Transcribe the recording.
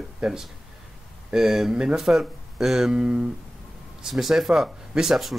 Dansk. Men i hvert fald, som jeg sagde før, hvis absolut.